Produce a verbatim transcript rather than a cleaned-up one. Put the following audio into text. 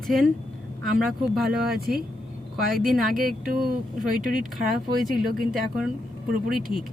আছেন? আমরা খুব ভালো আছি। কয়েকদিন আগে একটু শরীর টরীর খারাপ হয়েছিল, কিন্তু এখন পুরোপুরি ঠিক।